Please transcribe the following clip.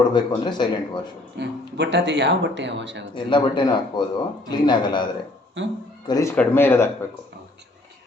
ಕೊಡಬೇಕು ಅಂದರೆ silent wash. But ಅದು ಯಾವ ಬಟ್ಟೆ ವಾಶ್ ಆಗುತ್ತೆ? ಎಲ್ಲ ಬಟ್ಟೆನೂ ಹಾಕ್ಬೋದು, ಕ್ಲೀನ್ ಆಗಲ್ಲ. ಆದರೆ ಗಲೀಜು ಕಡಿಮೆ ಇರೋದು ಹಾಕಬೇಕು. ಓಕೆ.